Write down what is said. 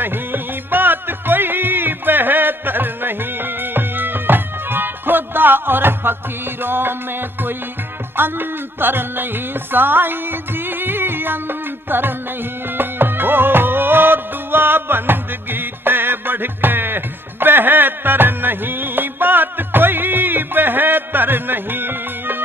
नहीं, बात कोई बेहतर नहीं। खुदा और फकीरों में कोई अंतर नहीं, साईं जी अंतर नहीं। ओ दुआ बंदगी ते बढ़ के बेहतर नहीं, बात कोई बेहतर नहीं।